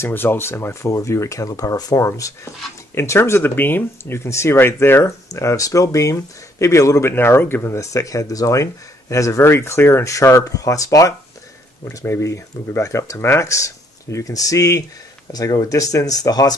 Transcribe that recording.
Results in my full review at Candlepower Forums. In terms of the beam, you can see right there, spill beam, maybe a little bit narrow given the thick head design. It has a very clear and sharp hotspot. We'll just maybe move it back up to max. So you can see as I go with distance, the hotspot.